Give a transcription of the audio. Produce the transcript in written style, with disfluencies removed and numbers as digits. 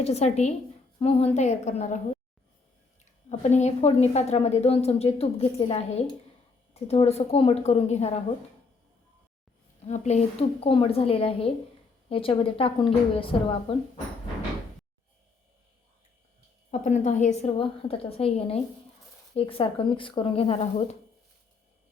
त्याच्यासाठी मोहन तयार करणार आहोत. आपण हे फोडणी पात्रामध्ये 2 चमचे तूप घेतलेलं आहे, ते थोडंसं कोमट करून घेणार आहोत. आपले हे तूप कोमट झालेलं आहे, याच्यामध्ये टाकून घेऊया सर्व आपण. आपण आता हे सर्व हाताच्या साह्याने एकसारखं मिक्स करून घेणार आहोत.